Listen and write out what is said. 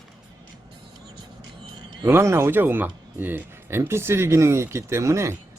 음악 나오죠, 음악. 예. MP3 기능이 있기 때문에.